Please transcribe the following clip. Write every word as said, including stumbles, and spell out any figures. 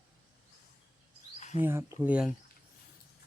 นี่ครับทุเรียน